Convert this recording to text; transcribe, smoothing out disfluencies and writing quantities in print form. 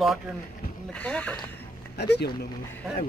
Doctor in the camper. I'd steal Moo Moo. I